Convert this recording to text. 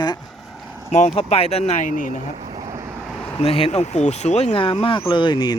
มองเข้าไปด้านในนี่นะครับ เห็นองค์ปู่สวยงามมากเลยนี่